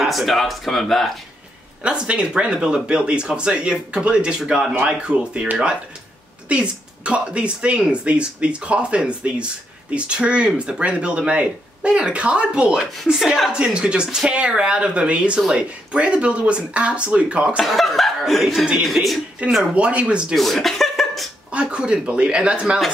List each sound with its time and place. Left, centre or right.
0.0 s speech: centre
1.8 s speech: centre
6.5 s speech: right
13.1 s speech: centre
17.6 s speech: centre
19.7 s speech: right
20.3 s chuckle: centre
21.5 s speech: right